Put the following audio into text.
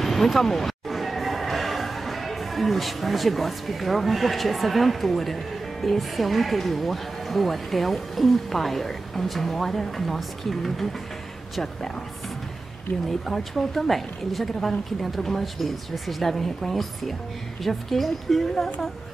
Muito amor. E os fãs de Gossip Girl vão curtir essa aventura. Esse é o interior do Hotel Empire, onde mora o nosso querido Chuck Barris. E o Nate Archibald também. Eles já gravaram aqui dentro algumas vezes, vocês devem reconhecer. Já fiquei aqui.